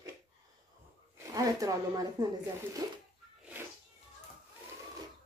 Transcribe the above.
አበጥረዋለሁ ማለት ነው። እንደዚህ አድርጌ።